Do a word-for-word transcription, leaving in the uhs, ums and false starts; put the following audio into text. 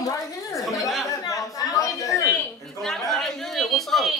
Right here. He's not Right here. He's not gonna do Right here. What's up?